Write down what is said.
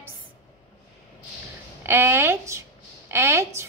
H. H.